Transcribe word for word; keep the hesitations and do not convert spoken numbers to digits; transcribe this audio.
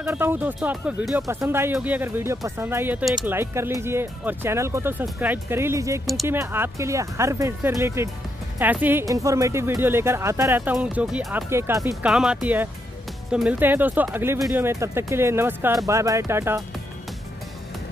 करता हूँ दोस्तों आपको वीडियो पसंद आई होगी। अगर वीडियो पसंद आई है तो एक लाइक कर लीजिए और चैनल को तो सब्सक्राइब कर ही लीजिए, क्योंकि मैं आपके लिए हर फील्ड से रिलेटेड ऐसी ही इन्फॉर्मेटिव वीडियो लेकर आता रहता हूँ जो कि आपके काफ़ी काम आती है। तो मिलते हैं दोस्तों अगली वीडियो में, तब तक के लिए नमस्कार, बाय बाय, टाटा।